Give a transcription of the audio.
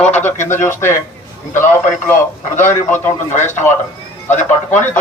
ఓపికతో కింద చూస్తే ఇంత లావు పైపులో వృధా పోతూ ఉంటుంది వేస్ట్ వాటర్. అది పట్టుకొని.